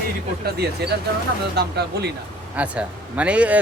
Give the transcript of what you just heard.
এই রিপোর্টটা দিয়েছে, এটার জন্য আমরা দামটা বলি না। আচ্ছা, মানে।